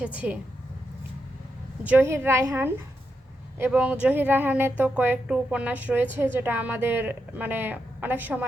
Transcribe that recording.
এসেছি। জহির রায়হান এবং জহির রায়হানের তো কয়েকটি উপন্যাস রয়েছে যেটা আমাদের মানে অনেক সময়।